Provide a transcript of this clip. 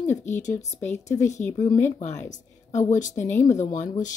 Of Egypt spake to the Hebrew midwives, of which the name of the one was